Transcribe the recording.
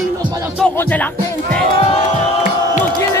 Para los ojos de la gente. No tiene.